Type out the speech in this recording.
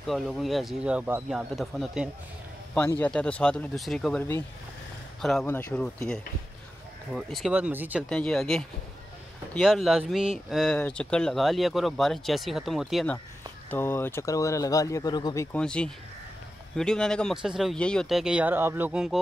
लोगों के अजीज़ अहबाब यहाँ पे दफन होते हैं। पानी जाता है तो साथ वाली दूसरी कब्र भी ख़राब होना शुरू होती है। तो इसके बाद मज़ीद चलते हैं जी आगे। तो यार लाजमी चक्कर लगा लिया करो, बारिश जैसी ख़त्म होती है ना तो चक्कर वगैरह लगा लिया करो। कभी कौन सी वीडियो बनाने का मकसद सिर्फ यही होता है कि यार आप लोगों को।